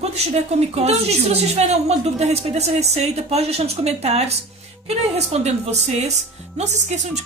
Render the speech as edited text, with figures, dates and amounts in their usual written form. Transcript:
Enquanto estiver com micose. Então, gente, se vocês tiverem alguma dúvida a respeito dessa receita, pode deixar nos comentários, que eu irei respondendo vocês. Não se esqueçam de